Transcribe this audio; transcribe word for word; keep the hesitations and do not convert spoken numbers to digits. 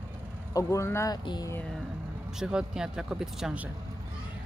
Ogólna i przychodnia dla kobiet w ciąży.